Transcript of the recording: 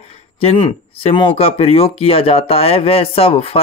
जिन सिमों का प्रयोग किया जाता है वह सब।